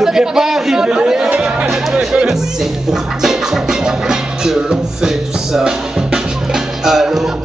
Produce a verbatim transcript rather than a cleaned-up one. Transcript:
Devrait pas arriver. C'est pour tes trente ans que l'on fait tout ça. Alors.